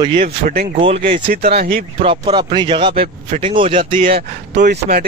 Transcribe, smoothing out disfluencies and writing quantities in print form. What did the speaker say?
तो ये फिटिंग खोल के इसी तरह ही प्रॉपर अपनी जगह पे फिटिंग हो जाती है। तो इस मैटिंग।